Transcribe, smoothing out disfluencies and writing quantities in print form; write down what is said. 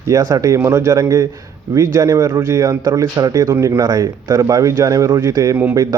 यासाठी मनोज जरांगे 20 जानेवारी रोजी अंतरवाली सराटी येथून निघणार आहे, तर 22 जानेवारी रोजी ते मुंबईत.